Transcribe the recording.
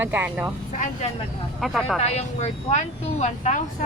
Magkano? Saan dyan, madam? Eto, Meron tayong worth 1 to 1,000.